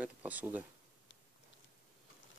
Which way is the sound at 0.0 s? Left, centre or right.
Centre.